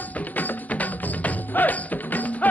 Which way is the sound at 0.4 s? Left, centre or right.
Left.